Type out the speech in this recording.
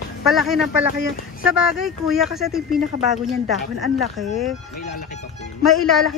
Palaki na palaki yun. Sa bagay, kuya, kasi ito yung pinakabago niyang dahon. Ang laki. May lalaki pa po yun. May ilalaki.